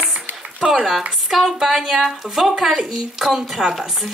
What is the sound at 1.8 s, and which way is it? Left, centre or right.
Speech, centre.